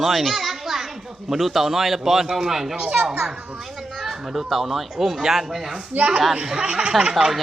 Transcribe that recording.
น้อยนี่ น่ารักกว่า มาดูเต่าน้อยแล้วปอน เต่าน้อยเจ้า ไม่ชอบเต่าน้อยมันน่า มาดูเต่าน้อย อุ้มย่าน ไปหยัง ย่าน ย่านเต่าใหญ